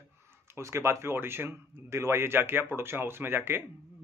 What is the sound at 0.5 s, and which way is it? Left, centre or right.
Speech, right.